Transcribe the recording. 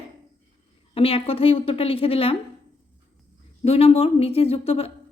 আমি এক কথাই উত্তরটা লিখে দিলাম। 2 নম্বর, নিচে যুক্ত।